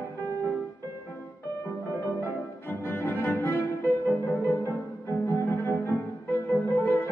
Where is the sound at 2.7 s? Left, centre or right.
Left.